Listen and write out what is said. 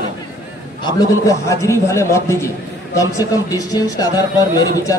आप लोग उनको हाजिरी भले मत दीजिए, कम से कम डिस्टेंस के आधार पर मेरे विचार।